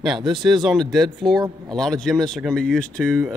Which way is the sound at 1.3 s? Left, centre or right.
Centre.